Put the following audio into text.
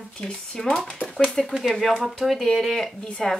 Tantissimo. Queste qui che vi ho fatto vedere di Sephora.